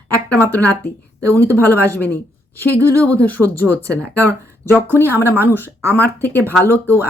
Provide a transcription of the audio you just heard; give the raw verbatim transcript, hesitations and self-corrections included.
একটা মাত্র নাতি, তো উনি তো ভালোবাসবেনই। সেগুলোও বোধহয় সহ্য হচ্ছে না। কারণ যখনই আমরা মানুষ আমার থেকে ভালো কেউ।